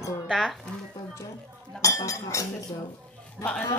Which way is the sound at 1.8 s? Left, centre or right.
Left.